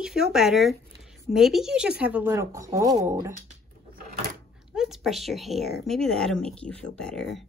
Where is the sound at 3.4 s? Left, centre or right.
Right.